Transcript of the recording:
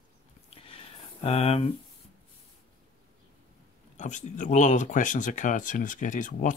A lot of the questions that cartoonists get is, what